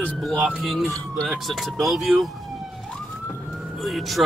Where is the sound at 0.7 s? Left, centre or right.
Centre.